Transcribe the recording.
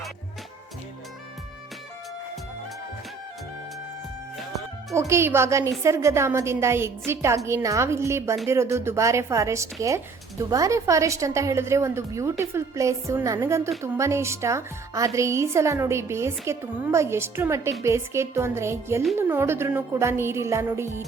Okay, ಇವಾಗ ನಿಸರ್ಗಧಾಮದಿಂದ exit ಆಗಿ ನಾವಿಲ್ಲಿ ಬಂದಿರೋದು ದುಬಾರೆ ಫಾರೆಸ್ಟ್ಗೆ. ದುಬಾರೆ ಫಾರೆಸ್ಟ್ ಅಂತ ಹೇಳಿದ್ರೆ ಒಂದು ಬ್ಯೂಟಿಫುಲ್ ಪ್ಲೇಸು, ನನಗಂತೂ ತುಂಬಾ ಇಷ್ಟ. ಆದರೆ ಈ ಸಲ ನೋಡಿ ಬೇಸಿಗೆ ತುಂಬ ಎಷ್ಟು ಮಟ್ಟಿಗೆ ಬೇಸಿಗೆ ಇತ್ತು ಅಂದರೆ ಎಲ್ಲೂ ನೋಡಿದ್ರೂ ಕೂಡ ನೀರಿಲ್ಲ ನೋಡಿ. ಈ.